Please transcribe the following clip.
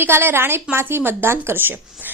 આવતીકાલે રાણીપમાંથી મતદાન કરશે.